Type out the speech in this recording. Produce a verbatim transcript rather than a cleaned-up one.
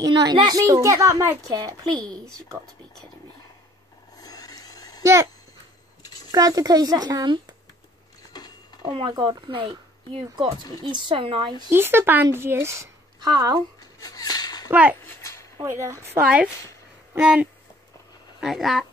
You're not in the storm. Let me get that med kit, please. You've got to be kidding me. Yeah. Grab the cozy camp. Oh my god, mate. You've got to be. He's so nice. Use the bandages. How? Right. Wait there. Five. And then, like that.